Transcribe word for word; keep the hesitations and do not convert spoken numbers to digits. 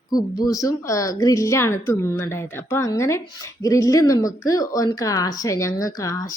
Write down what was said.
കുബൂസും ഗ്രില്ലാണ് തിന്നുന്നുണ്ടായത്. അപ്പോൾ അങ്ങനെ ഗ്രില്ല് നമുക്ക് ഓനക്ക് ആശ, ഞങ്ങൾക്ക് ആശ.